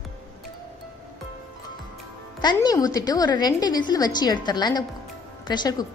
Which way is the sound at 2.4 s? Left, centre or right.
Centre.